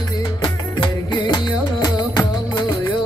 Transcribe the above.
Her gün yanıp ağlıyor.